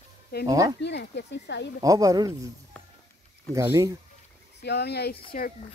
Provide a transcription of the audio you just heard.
Termina aqui, né? Aqui é sem saída. Ó o barulho de galinha. Esse homem aí, esse senhor.